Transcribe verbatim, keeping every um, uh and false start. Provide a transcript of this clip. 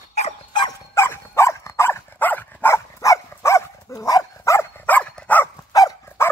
(no speech)